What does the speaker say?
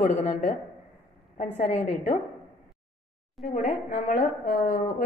കൊടുക്കുന്നുണ്ട്. പഞ്ചസാരയും കൂടി ഇട്ടു. ഇതിന്റെ കൂടെ നമ്മൾ